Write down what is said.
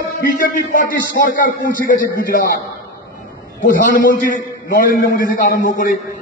BJP পার্টির সরকার পৌঁছে গেছে গুজরাট। প্রধানমন্ত্রী নরেন্দ্র মোদী থেকে আরম্ভ করে।